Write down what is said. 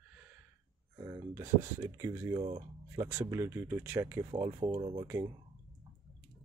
And this is, it gives you a flexibility to check if all four are working.